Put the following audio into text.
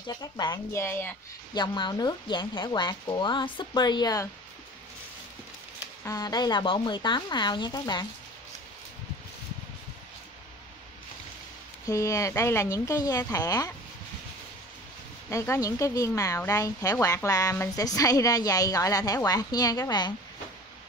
Cho các bạn về dòng màu nước dạng thẻ quạt của Superior. Đây là bộ 18 màu nha các bạn. Thì đây là những cái thẻ, đây có những cái viên màu đây, thẻ quạt là mình sẽ xây ra dày gọi là thẻ quạt nha các bạn.